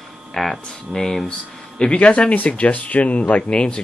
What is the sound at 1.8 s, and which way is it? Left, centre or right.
Speech, left.